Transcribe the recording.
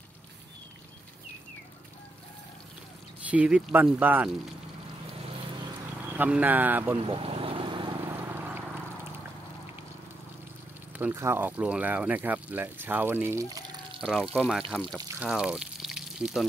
ชีวิตบ้านๆ ทำนาบนบก ต้นข้าวออกรวงแล้วนะครับและเช้าวันนี้ เราก็มาทำกับข้าว ที่ต้น